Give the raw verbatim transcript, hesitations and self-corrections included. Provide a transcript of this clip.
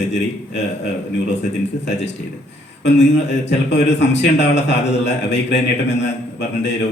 Surgery neuro surgeons suggest ചെയ്തത്. അപ്പം നിങ്ങൾ ചിലപ്പോൾ ഒരു സംശയം ഉണ്ടാവാനുള്ള സാധ്യതയുള്ള അവേക്ക് ക്രേനിയോട്ടമി എന്ന് പറഞ്ഞിട്ട്.